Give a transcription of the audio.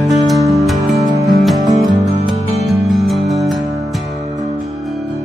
(no speech)